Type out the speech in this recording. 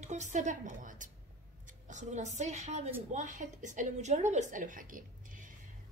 عندكم 7 مواد. أخذوا نصيحة من واحد، اسألوا مجرب واسألوا حكيم.